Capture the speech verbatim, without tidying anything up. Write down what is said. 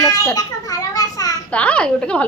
দেখো ভালোবাসা। তাই ওটাকে ভালো।